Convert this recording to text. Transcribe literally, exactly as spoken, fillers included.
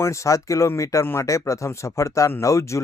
Point સાત kilometre માટે પ્રથમ સફળતા નવ જુલાઈ.